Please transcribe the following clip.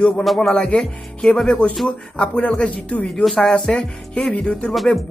বনাব নালাগে। সেইবাবে কৈছোঁ, আপোনালোকে যিটো ভিডিঅ' চাই আছে সেই ভিডিঅ'টোৰ বাবে।